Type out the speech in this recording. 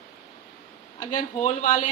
अगर होल वाले।